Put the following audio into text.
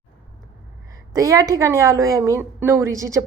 तर या ठिकाणी आलो आहे आम्ही नवरीची चप्पल.